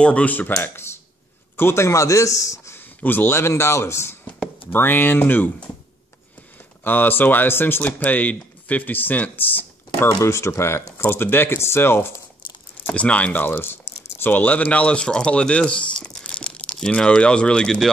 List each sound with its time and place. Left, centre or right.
0.0 s speech: left
0.7 s speech: left
3.0 s speech: left
6.8 s speech: left
10.0 s speech: left
12.9 s speech: left
13.5 s speech: left
15.0 s speech: centre